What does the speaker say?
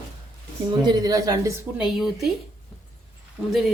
முந்திரி திராட்சை 2 ஸ்பூன் நெய் ஊற்றி முந்திரி.